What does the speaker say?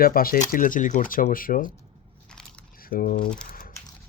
পাশে চিল্লাচিল্লি করছে অবশ্য। সো।